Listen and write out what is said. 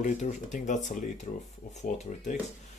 Liters, I think that's a liter of water it takes.